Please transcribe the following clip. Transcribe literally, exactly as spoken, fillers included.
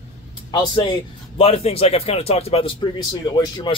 I'll say a lot of things, like I've kind of talked about this previously, the oyster mushroom.